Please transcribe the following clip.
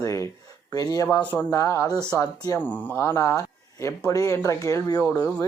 பெரியவா சொன்னா அது சத்தியம், ஆனா எப்படி என்ற கேள்வியோடு.